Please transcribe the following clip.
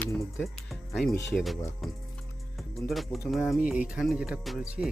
মধ্যে আমি মিশিয়ে দেবো এখন। বন্ধুরা, প্রথমে আমি এইখানে যেটা করেছি,